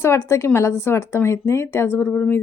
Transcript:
असं वाटतं की मला जसं वाटतं माहीत नाही. त्याचबरोबर मी.